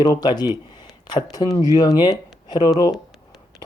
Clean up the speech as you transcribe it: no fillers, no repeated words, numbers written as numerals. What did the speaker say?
회로까지 같은 유형의 회로로.